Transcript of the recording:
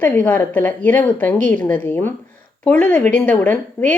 விகாரத்துல இரவு தங்கி இருந்ததையும் பொழுது விடிந்தவுடன்.